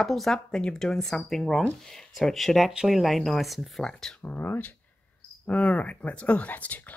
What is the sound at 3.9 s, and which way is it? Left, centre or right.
Speech, centre.